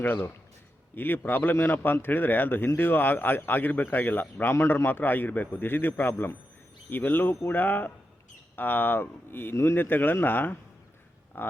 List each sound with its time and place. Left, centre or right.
0.0 s a man's voice: left
4.5 s a man's voice: left